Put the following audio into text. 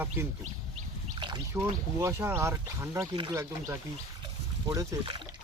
কিন্তু ভীষণ কুয়াশা আর ঠান্ডা কিন্তু একদম জাঁকিয়ে পড়েছে।